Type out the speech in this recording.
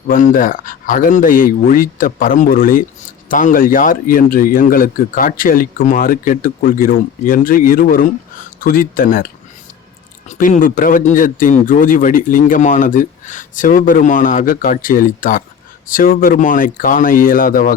வந்த அகந்தையை ஒழித்த பரம்பொருளே, தாங்கள் யார் என்று எங்களுக்கு காட்சி அளிக்குமாறு கேட்டுக்கொள்கிறோம் என்று இருவரும் துதித்தனர். பின்பு பிரபஞ்சத்தின் ஜோதி லிங்கமானது சிவபெருமானாக காட்சியளித்தார். சிவபெருமானை காண இயலாத.